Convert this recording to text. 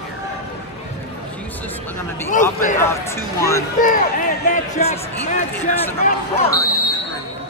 Cusys are going to be up and out 2-1. This is Ethan Anderson of Aurora in the green.